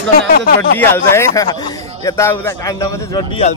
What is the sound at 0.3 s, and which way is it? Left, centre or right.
Speech, left.